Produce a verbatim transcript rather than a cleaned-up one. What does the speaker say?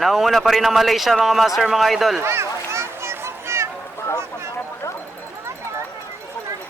Naunguna pa rin ang Malaysia, mga master, mga idol.